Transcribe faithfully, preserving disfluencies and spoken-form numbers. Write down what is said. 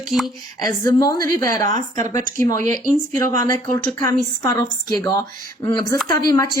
Z Moon Rivera, skarbeczki moje, inspirowane kolczykami Swarovskiego. W zestawie macie